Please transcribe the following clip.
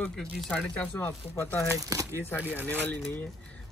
क्योंकि 450 में आपको पता है कि ये साड़ी आने वाली नहीं है।